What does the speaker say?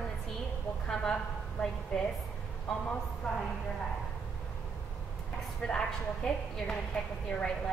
The tee will come up like this, almost behind your head. Next, for the actual kick, you're going to kick with your right leg.